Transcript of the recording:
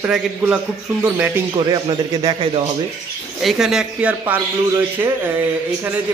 প্যাকেটগুলো খুব সুন্দর ম্যাটিং করে আপনাদেরকে দেখাই দেওয়া হবে। এইখানে এক পেয়ার পার ব্লু রয়েছে। এইখানে যে